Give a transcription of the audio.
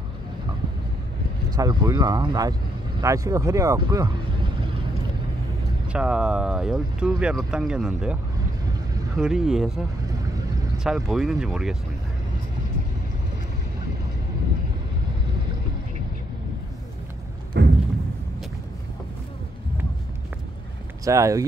잘 보일라나? 날씨가 흐려갖고요. 자, 12배로 당겼는데요. 흐리해서 잘 보이는지 모르겠습니다. 자, 여기.